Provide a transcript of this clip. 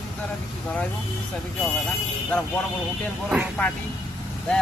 দ্বারা বিক্রি করা হইব, খুচরা বিক্রি হবে না। যারা বড় বড় হোটেল, বড় বড় পার্টি।